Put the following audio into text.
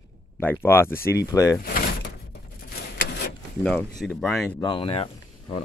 Like far as the CD player, you know, see the brains blown out. Hold on.